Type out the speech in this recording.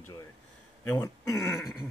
Enjoy it. And when.